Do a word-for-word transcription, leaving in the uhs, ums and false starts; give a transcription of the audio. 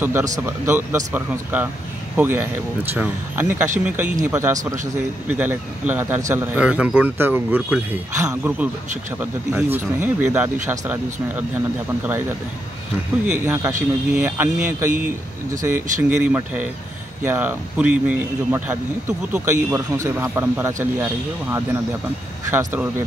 तो दस दस वर्षों का हो गया है वो। अच्छा। अन्य काशी में कई हैं, पचास वर्ष से विद्यालय लगातार चल रहे हैं। संपूर्णतः गुरुकुल है। हाँ, गुरुकुल शिक्षा पद्धति ही उसमें है, वेद आदि शास्त्र आदि उसमें अध्ययन अध्यापन कराए जाते हैं। तो ये यहाँ काशी में भी है। अन्य कई जैसे श्रृंगेरी मठ है या पुरी में जो मठ आदि हैं, तो वो तो कई वर्षों से वहाँ परंपरा चली आ रही है, वहाँ अध्ययन अध्यापन शास्त्र और वेद।